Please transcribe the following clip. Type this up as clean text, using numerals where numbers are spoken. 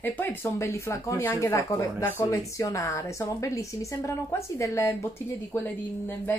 E poi sono belli flaconi Mi piace il anche da flacone, sì. collezionare, sono bellissimi, sembrano quasi delle bottiglie di quelle di